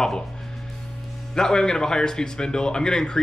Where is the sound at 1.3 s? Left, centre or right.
Left.